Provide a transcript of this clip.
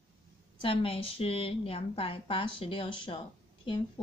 赞美诗286首，天父。